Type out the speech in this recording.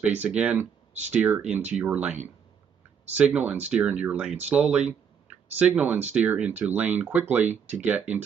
Space again, steer into your lane. Signal and steer into your lane slowly. Signal and steer into lane quickly to get into